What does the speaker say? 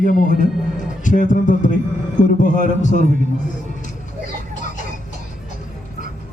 മോഹന് ക്ഷേത്രം തന്ത്രി ഒരു ഉപഹാരം സമർപ്പിക്കുന്നു.